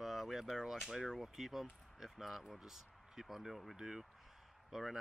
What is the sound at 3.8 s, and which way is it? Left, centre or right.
Speech, centre.